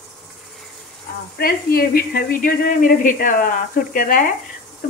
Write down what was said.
Friends, ये video जो है मेरा बेटा शूट कर रहा है। तो।